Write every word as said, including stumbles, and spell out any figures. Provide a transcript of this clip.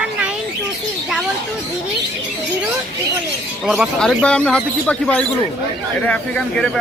Nine two six double two zero zero triple eight. তোমার বাসা। আরেক ভাই, আপনার হাতে কি পাখি ভাই এগুলো? এটা আফ্রিকান গেরে।